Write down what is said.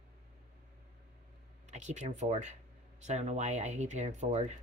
I keep hearing forward, so I don't know why I keep hearing forward.